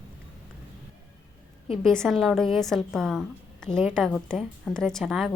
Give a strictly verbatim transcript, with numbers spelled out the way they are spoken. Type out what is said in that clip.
ಈ ಬೇಸನ್ ಲಾಡುಗೆ ಸ್ವಲ್ಪ ಲೇಟ್ ಆಗುತ್ತೆ, ಅಂದರೆ ಚೆನ್ನಾಗಿ.